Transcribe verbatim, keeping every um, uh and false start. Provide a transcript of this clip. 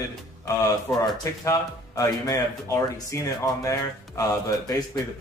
Uh, for our TikTok. Uh, you may have already seen it on there, uh, but basically the